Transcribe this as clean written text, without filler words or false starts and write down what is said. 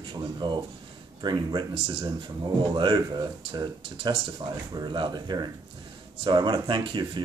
Which will involve bringing witnesses in from all over to testify if we're allowed a hearing. So I want to thank you for